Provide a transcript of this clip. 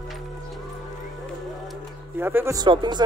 यहाँ पे कुछ शॉपिंग।